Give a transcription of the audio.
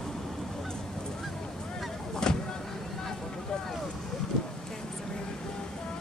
Okay, it's over here.